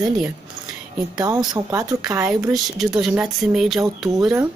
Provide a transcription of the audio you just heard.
Ali. Então, são 4 caibros de 2,5 metros de altura.